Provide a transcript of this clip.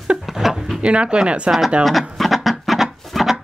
You're not going outside though.